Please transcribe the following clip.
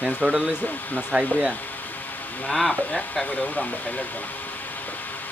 Lens powder লইছে না ছাই দিয়া? না, একটা করে উড়াম, খাই লাগবে না।